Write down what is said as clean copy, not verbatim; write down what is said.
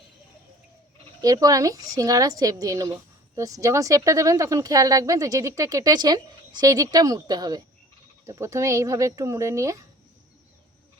এরপর আমি সিঙ্গারার শেপ দিয়ে নেব। তো যখন শেপটা দেবেন তখন খেয়াল রাখবেন, তো যে দিকটা কেটেছেন সেই দিকটা মুড়তে হবে। তো প্রথমে এইভাবে একটু মুড়ে নিয়ে।